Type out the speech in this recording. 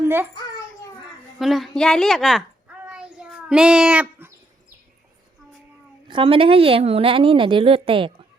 เด้ มันนะยายเรียกอ่ะ แหนบ เขาไม่ได้ให้แหย่หูนะ อันนี้น่ะเดี๋ยวเลือดแตก